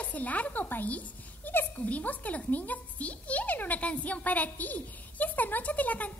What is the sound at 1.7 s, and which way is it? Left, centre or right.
A child's voice, left.